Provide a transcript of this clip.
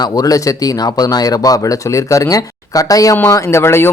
1,40,000 ரூபாய் விலை சொல்லியிருக்காருங்க. கட்டாயமாக இந்த விலையும்.